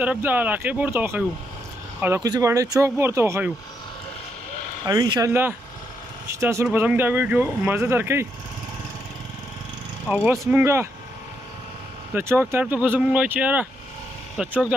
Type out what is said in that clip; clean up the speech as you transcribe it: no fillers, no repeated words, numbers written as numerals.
طرف د علاقې به ورته وښیو او د کوزې بانډۍ چوک به ورته وښیو. او انشاءالله چې تاسو له به زموږ دا ویډیو مزه درکوي. او اوس مونږ د چوک طرف ته به زمونږ چې یاره د چوک د.